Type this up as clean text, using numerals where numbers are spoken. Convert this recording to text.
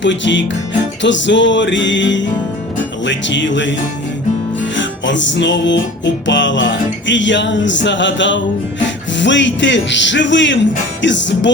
Потік, то зорі летіли. Он знову упала, і я загадав вийти живим із.